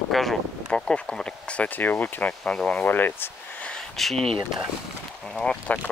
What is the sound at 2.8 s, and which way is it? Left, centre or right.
Speech, left.